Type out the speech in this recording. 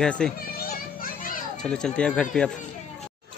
घर से। चलो चलते हैं अब घर पे अब।